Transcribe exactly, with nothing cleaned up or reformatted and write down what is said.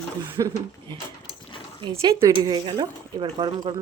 এই যে তৈরি হয়ে গেল। এবার গরম গরম।